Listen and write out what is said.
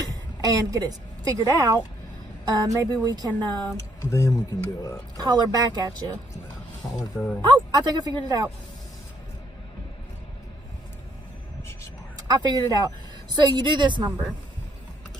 And get it figured out, maybe we can... Then we can do it. Holler back at you. Yeah. Holler, girl. Oh, I think I figured it out. She's smart. I figured it out. So you do this number.